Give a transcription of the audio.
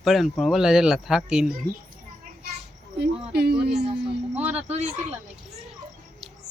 પડે ને, પણ ઓલા જેટલા થાકી નહીં. અમારા તોરિયા કેટલા નાખ્યા?